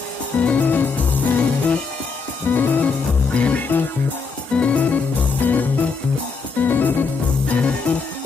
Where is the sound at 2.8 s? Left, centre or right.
Left.